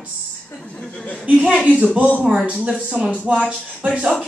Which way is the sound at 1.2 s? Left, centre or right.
Right.